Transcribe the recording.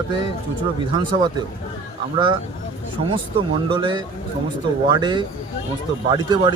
চুঁচুড়া বিধানসভাতেও আমরা সমস্ত মণ্ডলে, সমস্ত ওয়ার্ডে, সমস্ত বাড়িতে বাড়িতে।